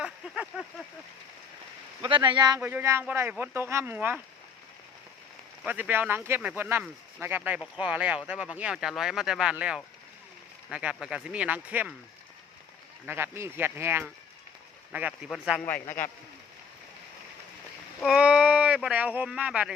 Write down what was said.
บ่ทันได้ย่างไปอยู่ ย่างบ่ได้ ฝนตกห้ำหัว ว่าสิไปเอาหนังเค็มให้เพิ่นนำนะครับ ได้บักข้อแล้ว แต่ว่าบักแง้วจะลอยมาแต่บ้านแล้วนะครับ แล้วก็สิมีหนังเค็มนะครับ มีเขียดแห้งนะครับ ที่เพิ่นสั่งไว้นะครับ โอ้ย บ่ได้เอาฮ่มมาบัดนี้